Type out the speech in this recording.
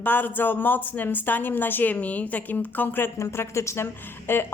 Bardzo mocnym staniem na ziemi, takim konkretnym, praktycznym.